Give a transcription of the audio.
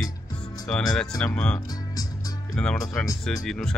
സോനയുടെ അച്ഛനമ്മ, പിന്നെ നമ്മുടെ ഫ്രണ്ട്സ് ജിനു.